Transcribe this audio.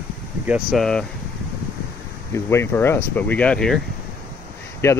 I guess he was waiting for us, but we got here. Yeah,